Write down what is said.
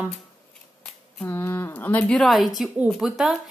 набираете опыта.